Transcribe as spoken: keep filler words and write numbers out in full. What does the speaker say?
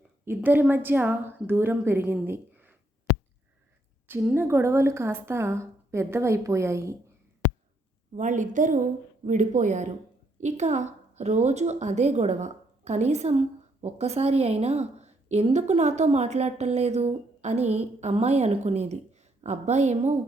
ఇద్దరి మధ్య దూరం పెరిగింది. చిన్న గొడవలు కాస్త పెద్దవైపోయాయి. వాళ్ళిద్దరూ విడిపోయారు. ఇక రోజు అదే గొడవ. కనీసం ఒక్కసారి అయినా ఎందుకు నాతో మాట్లాడటం లేదు అని అమ్మాయి అనుకునేది. అబ్బాయి ఏమో.